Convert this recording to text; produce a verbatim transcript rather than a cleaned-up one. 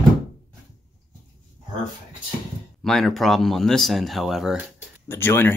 Perfect. Minor problem on this end, however. The joiner